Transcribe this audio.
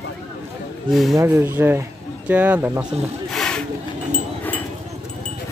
Gì nhá rồi chứ để nó xem.